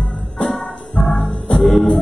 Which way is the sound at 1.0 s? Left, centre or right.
Left.